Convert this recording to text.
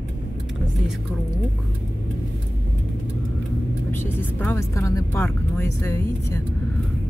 Здесь круг. Вообще здесь с правой стороны парк, но из-за, видите,